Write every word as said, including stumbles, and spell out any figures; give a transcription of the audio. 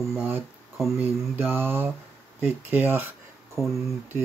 Kommandar Kirch konnte.